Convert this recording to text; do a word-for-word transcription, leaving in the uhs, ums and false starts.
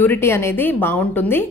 Purity అనేది బాగుంటుంది.